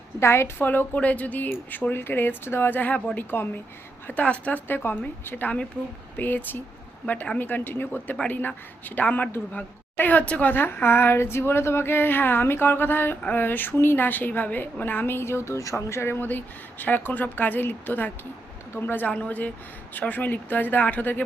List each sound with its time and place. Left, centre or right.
0.2 s a woman's voice: left